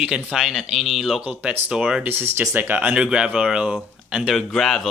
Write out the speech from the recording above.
You can find at any local pet store. This is just like a undergravel.